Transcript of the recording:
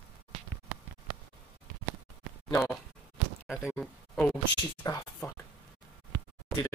No. I think... Oh, jeez. Oh, fuck. Did